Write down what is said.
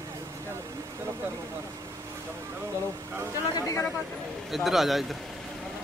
चलो, चलो, करो। चलो, गड्डी करो पास। इधर आ जा, इधर।